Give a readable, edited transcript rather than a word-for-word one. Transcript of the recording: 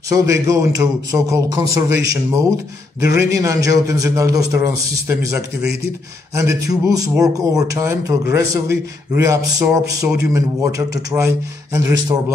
So they go into so-called conservation mode. The renin-angiotensin-aldosterone system is activated, and the tubules work overtime to aggressively reabsorb sodium and water to try and restore blood.